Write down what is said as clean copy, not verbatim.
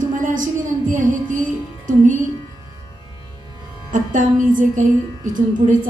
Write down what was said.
तुम्हाला अशी विनंती आहे की तुम्ही आत्ता मी जे काही इथून पुढे.